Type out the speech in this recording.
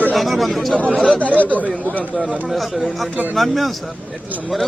ఎందుకంత నమ్మేస్తారు? అట్లా నమ్మాం సార్.